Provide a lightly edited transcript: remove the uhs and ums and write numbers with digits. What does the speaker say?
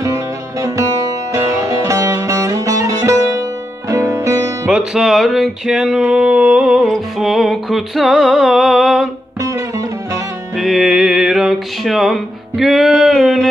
Batarken ufuktan bir akşam.